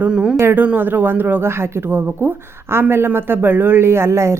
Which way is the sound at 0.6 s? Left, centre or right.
Right.